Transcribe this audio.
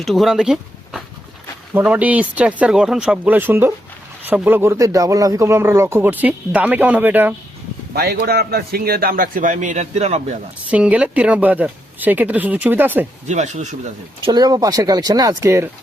একটু ঘোরান দেখি। মোটামুটি স্ট্রাকচার গঠন সবগুলোই সুন্দর, সবগুলো গরুতে ডাবল নাভি কম্বল আমরা লক্ষ্য করছি। দামে কেমন হবে এটা? ভাই এগোটার আপনার সিঙ্গেলের দাম রাখছি ভাই আমি এটা 93,000। সিঙ্গেলে 93,000। সেই ক্ষেত্রে সুযোগ সুবিধা আছে? জি ভাই, সুযোগ সুবিধা আছে। চলে যাবো পাশের কালেকশনে। আজকের।